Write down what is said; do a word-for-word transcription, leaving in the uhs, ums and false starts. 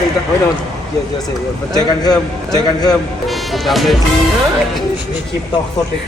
โอ้ยโดนเยอะเยอะเสียเจอกันเพิ่มเจอกันเพิ่มติดตามได้ที่ มีคลิปตอกสด.